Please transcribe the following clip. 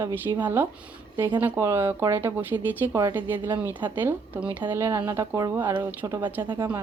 বেশি ভালো। তো এখানে কড়াইটা বসিয়ে দিয়েছি, কড়াইটা দিয়ে দিলাম মিঠা তেল। তো মিঠা তেলে রান্নাটা করব। আর ছোটো বাচ্চা থাকা।